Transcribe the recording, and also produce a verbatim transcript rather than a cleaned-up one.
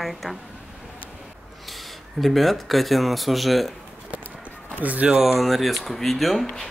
Это. Ребят, Катя у нас уже сделала нарезку видео.